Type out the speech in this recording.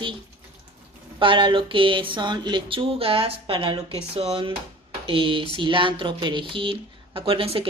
Para lo que son lechugas, para lo que son cilantro, perejil. Acuérdense que